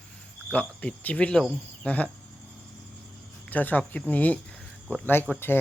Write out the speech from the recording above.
เกาะติดชีวิตหลงนะฮะ ถ้าชอบคลิปนี้กดไลค์กดแชร์